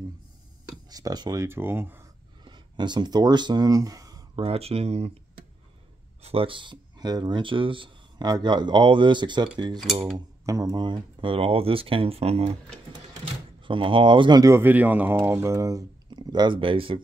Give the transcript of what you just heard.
Specialty tool. And some Thorson ratcheting flex head wrenches. I got all this except these little, never mind. But all this came from a haul. I was gonna do a video on the haul, but that's